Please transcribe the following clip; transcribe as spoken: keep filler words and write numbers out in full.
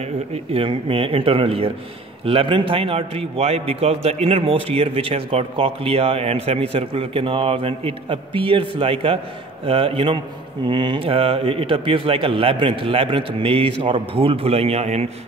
Internal ear. Labyrinthine artery, why? Because the innermost ear, which has got cochlea and semicircular canals, and it appears like a, uh, you know, mm, uh, it appears like a labyrinth, labyrinth maze or bhool bhulaiya in.